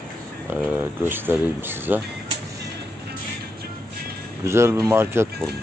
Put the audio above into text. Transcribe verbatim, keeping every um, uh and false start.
E, göstereyim size. Güzel bir market kurmuş.